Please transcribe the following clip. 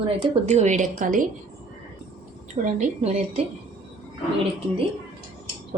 నూనె అయితే కొద్దిగా వేడెక్కాలి. చూడండి, నూనె అయితే వేడెక్కింది.